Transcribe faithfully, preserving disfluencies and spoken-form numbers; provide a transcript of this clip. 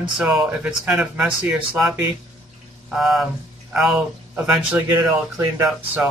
So if it's kind of messy or sloppy, um, I'll eventually get it all cleaned up. So.